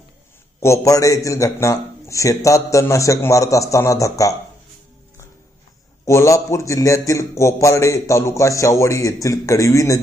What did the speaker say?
कोपर्डे येथील घटना, शेतात तणनाशक मारत असताना धक्का. कोल्हापूर जिल्ह्यातील कोपार्डे, तालुका शाहूवाडी येथील कडवी नदी.